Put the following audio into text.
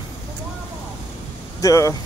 The